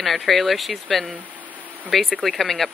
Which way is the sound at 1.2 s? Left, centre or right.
Right.